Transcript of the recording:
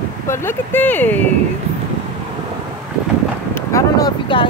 But look at this. I don't know if you guys